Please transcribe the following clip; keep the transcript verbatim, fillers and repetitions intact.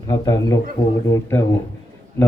เฮาตามหลวงปู่ดูเต้า